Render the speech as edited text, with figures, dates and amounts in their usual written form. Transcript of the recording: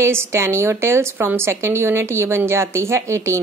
Is 10 utils from second unit, ये बन जाती है 18।